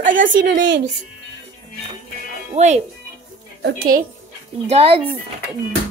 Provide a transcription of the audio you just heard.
I gotta see the names. Wait. Okay. Does.